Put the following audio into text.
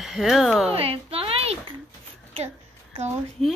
Hill. Bye, ghost.